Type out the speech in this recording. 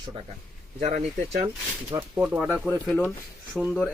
টাকা। যারা নিতে চান ঝটপট অর্ডার করে ফেলুন। সুন্দর।